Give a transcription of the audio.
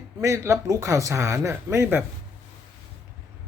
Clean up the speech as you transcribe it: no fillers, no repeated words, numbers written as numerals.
ไม่รับรู้ข่าวสารอ่ะไม่แบบ